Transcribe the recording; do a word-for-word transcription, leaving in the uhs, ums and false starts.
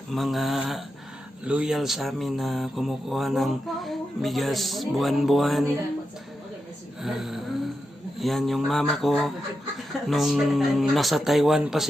Mga loyal sa amin na kumukuha ng bigas buwan-buwan. Ah, yan yung mama ko nung nasa Taiwan pa.